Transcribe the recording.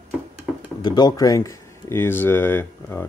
The bell crank is a